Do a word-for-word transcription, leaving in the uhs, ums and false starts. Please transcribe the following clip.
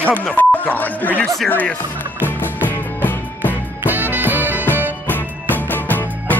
Come the f*** on. Are you serious?